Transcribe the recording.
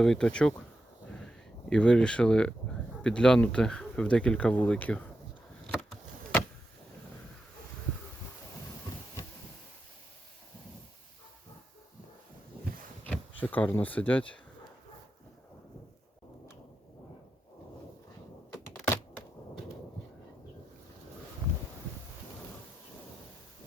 Точок і вирішили підглянути в декілька вуликів. Шикарно сидять.